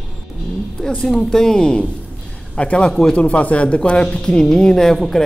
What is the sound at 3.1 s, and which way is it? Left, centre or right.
Speech, left.